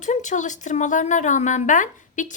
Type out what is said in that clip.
Tüm çalıştırmalarına rağmen ben bir